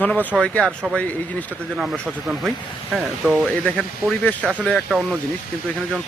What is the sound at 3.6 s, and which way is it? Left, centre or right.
Speech, centre.